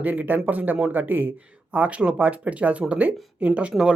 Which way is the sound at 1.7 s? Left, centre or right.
Right.